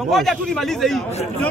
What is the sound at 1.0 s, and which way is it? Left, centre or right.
Speech, left.